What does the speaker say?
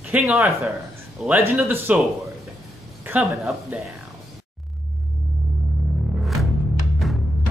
King Arthur, Legend of the Sword, coming up now.